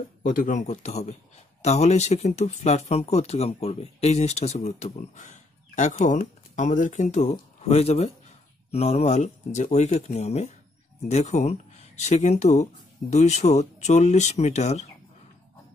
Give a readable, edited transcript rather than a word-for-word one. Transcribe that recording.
অতিক্রম করতে হবে, তাহলে সে কিন্তু প্ল্যাটফর্মকে অতিক্রম করবে। এই জিনিসটা হচ্ছে গুরুত্বপূর্ণ। এখন আমাদের কিন্তু হয়ে যাবে নর্মাল যে ঐকিক নিয়মে। দেখুন সে কিন্তু 240 মিটার।